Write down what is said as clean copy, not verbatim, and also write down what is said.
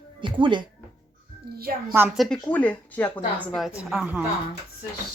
Пікулі? Я не Мам, це пікулі? Чи як вони називаються? Ага. Так, це ж.